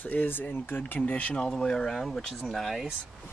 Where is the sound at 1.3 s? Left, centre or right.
Centre.